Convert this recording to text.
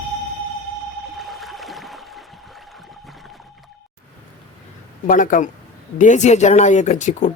வணக்கம். தேசிய ஜனநாயக கட்சி.